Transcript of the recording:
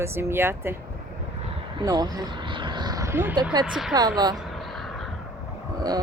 Розім'яти ноги. Ну, така цікава.